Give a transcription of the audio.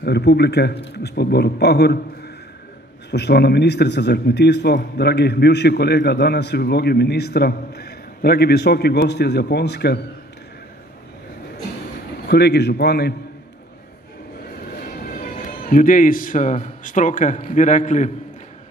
Republike, gospod Borut Pahor, spoštovana ministrica za kmetijstvo, dragi bivši kolega, danes v vlogi ministra, dragi visoki gostje iz Japonske, kolegi župani, ljudje iz stroke, bi rekli.